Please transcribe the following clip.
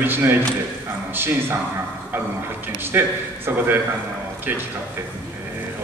道の駅でシンさんがあるのを発見して、そこでケーキ買って、